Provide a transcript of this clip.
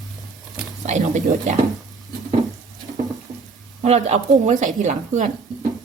ใส่ลงไปด้วยจ้ะ เพราะเราจะเอากุ้งไว้ใส่ทีหลังเพื่อน